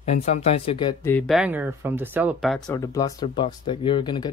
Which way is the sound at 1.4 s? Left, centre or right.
Centre.